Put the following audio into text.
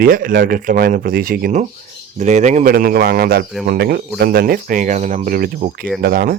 എല്ലാവർക്കും ഇഷ്ടമായെന്ന് പ്രതീക്ഷിക്കുന്നു. ഇതിലേതെങ്കിലും ബേഡ് നിങ്ങൾക്ക് വാങ്ങാൻ താല്പര്യമുണ്ടെങ്കിൽ ഉടൻ തന്നെ സ്ക്രീനിൽ കാണുന്ന നമ്പറിൽ വിളിച്ച് ബുക്ക് ചെയ്യേണ്ടതാണ്.